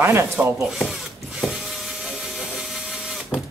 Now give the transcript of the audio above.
At 12 volts.